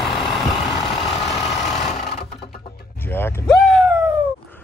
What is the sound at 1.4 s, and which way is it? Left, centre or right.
Vehicle, left.